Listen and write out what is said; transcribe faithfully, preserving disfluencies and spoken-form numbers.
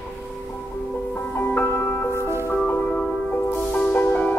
(no speech)